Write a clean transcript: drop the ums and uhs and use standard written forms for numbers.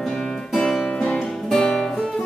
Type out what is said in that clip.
(no speech)